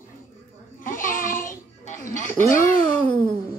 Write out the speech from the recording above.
Ooh.